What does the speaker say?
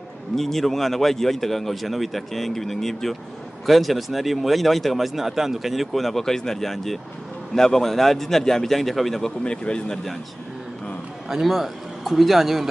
Nkiri umwana bagiye banyitaga ngo Jano, bita Keng, ibintu nk'ibyo, kandi Jano sinarimo, nyine banyitaga amazina atandukanye, ariko navuga ko ari izina ryanjye, navuga ngo nta izina rya mbere cyangwa irya kabiri, navuga ko Mene Kevin ari izina ryanjye. Hanyuma ku bijyanye wenda.